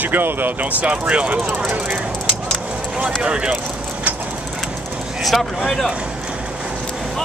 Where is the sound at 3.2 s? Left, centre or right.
Right.